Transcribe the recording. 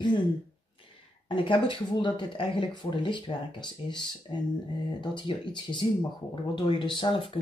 En ik heb het gevoel dat dit eigenlijk voor de lichtwerkers is en dat hier iets gezien mag worden, waardoor je dus zelf kunt.